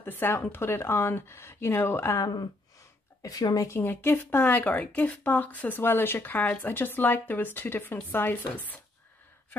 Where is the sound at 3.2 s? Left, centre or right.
Left.